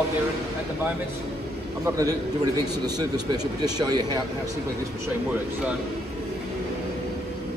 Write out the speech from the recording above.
There at the moment. I'm not going to do anything sort of super special, but just show you how simply this machine works. So.